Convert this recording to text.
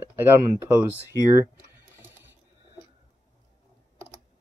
I got him in pose here.